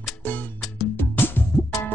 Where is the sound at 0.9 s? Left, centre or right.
Left.